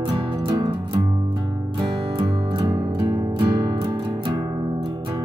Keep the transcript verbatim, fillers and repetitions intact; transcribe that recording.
(no speech)